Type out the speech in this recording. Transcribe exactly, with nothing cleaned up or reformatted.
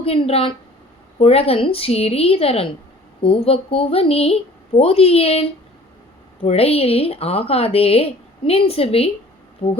கூவுகின்றான். குழகன் சிறீதரன் கூவக் கூவ நீ போதியேல் புழையில் ஆகாதே நின் செவி. புக.